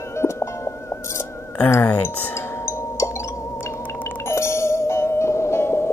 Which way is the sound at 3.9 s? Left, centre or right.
Left.